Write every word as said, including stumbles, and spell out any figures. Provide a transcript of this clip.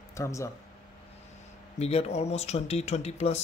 Thumbs up. We get almost twenty, twenty plus.